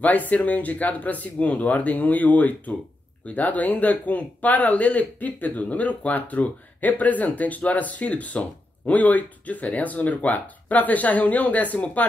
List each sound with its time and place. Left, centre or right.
0.0 s speech: left